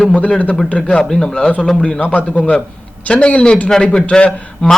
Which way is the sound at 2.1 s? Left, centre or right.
Left.